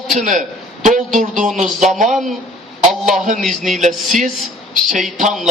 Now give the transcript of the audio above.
Altını doldurduğunuz zaman Allah'ın izniyle siz şeytanla